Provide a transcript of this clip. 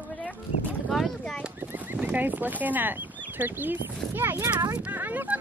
Over there. He's a guard guy. You guys looking at turkeys? Yeah. I know.